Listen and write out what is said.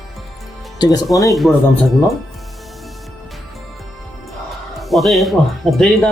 ঠিক আছে, অনেক বড় গামছাগুলো। অতএব দেরি না।